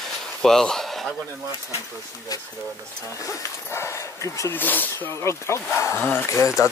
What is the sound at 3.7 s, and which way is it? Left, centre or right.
Speech, left.